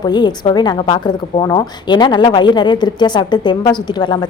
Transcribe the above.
போய் எக்ஸ்போவே நாங்கள் பார்க்குறதுக்கு போனோம். ஏன்னா நல்லா வயிறு நிறைய திருப்தியாக சாப்பிட்டு தெம்பாக சுற்றிட்டு வரலாம்.